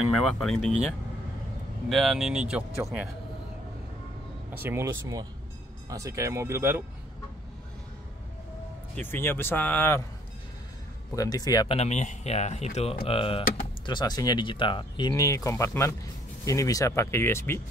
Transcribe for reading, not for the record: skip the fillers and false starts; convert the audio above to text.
Mewah paling tingginya. Dan ini jok-joknya masih mulus semua, masih kayak mobil baru. TV-nya besar, bukan TV apa namanya ya itu, terus AC-nya digital. Ini kompartemen, ini bisa pakai USB.